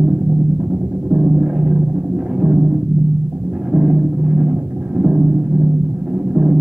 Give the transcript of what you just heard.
(no speech)